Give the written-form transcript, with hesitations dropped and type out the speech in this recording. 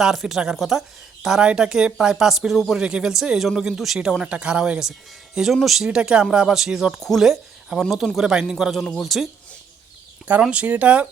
4 fit রাখার কথা, তারা এটাকে প্রায় 5 ফিটের উপরে রেখে ফেলছে। এই জন্য কিন্তু সিঁড়িটা অনেকটা খারাপ হয়ে গেছে। এই জন্য সিঁড়িটাকে আমরা আবার সিঁড়ি রড খুলে আবার নতুন করে বাইন্ডিং করার জন্য বলছি, কারণ সিঁড়িটা